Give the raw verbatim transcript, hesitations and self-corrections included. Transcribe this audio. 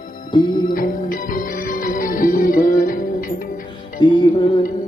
दीवाना दीवाना दीवाना।